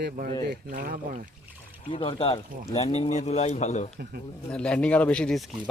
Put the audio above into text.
কি দরকার, ল্যান্ডিং নিয়ে তোলাই ভালো। ল্যান্ডিং আরো বেশি রিস্কি।